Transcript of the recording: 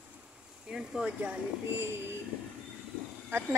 Yun po, Jollibee. At